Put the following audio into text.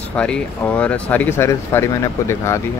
Safari और सारी की सारी सफारी मैंने आपको दिखा दी है।